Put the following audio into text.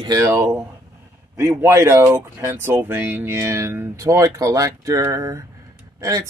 Hill, the White Oak, Pennsylvanian toy collector, and it's